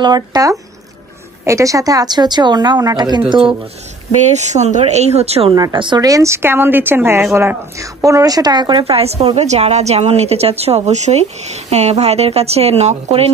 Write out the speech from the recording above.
সালোয়ারটা, এটার সাথে আছে হচ্ছে ওড়না, ওড়নাটা কিন্তু বেশ সুন্দর। এই হচ্ছে ওড়নাটা। সো রেঞ্জ কেমন দিচ্ছেন ভাইয়া এগুলার? 1500 টাকা করে প্রাইস পড়বে। যারা যেমন নিতে চাচ্ছ অবশ্যই ভাইদের কাছে নক করে।